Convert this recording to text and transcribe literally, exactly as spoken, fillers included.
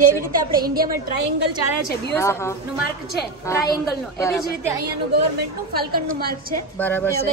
જેવી રીતે આપણે ઇન્ડિયામાં ટ્રાયેંગલ ચાલે છે, બીઓએસ નું માર્ક છે ટ્રાયેંગલ નો, એવી જ રીતે અહીંયાનું ગવર્મેન્ટનું ફાલ્કન નું માર્ક છે. બરાબર છે.